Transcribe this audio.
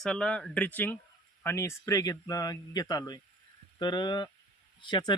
Drenching आणि spray घेत आलो आहे. तर ह्याचा.